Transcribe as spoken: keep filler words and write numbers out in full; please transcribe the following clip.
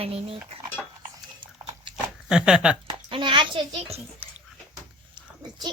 નહીં ખાવ. અને આ છે ચીકી.